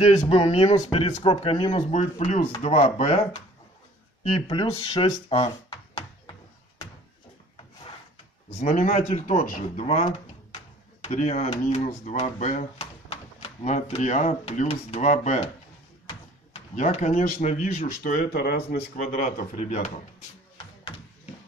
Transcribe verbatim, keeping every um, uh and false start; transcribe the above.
Здесь был минус, перед скобкой минус будет плюс два бэ и плюс шесть а. Знаменатель тот же, два, три а минус два бэ на три а плюс два бэ. Я, конечно, вижу, что это разность квадратов, ребята.